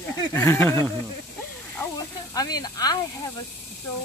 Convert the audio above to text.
I mean, I have a so.